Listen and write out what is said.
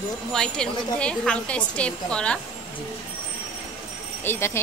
হোয়াইটের মধ্যে হালকা স্টেপ করা। এই দেখেন।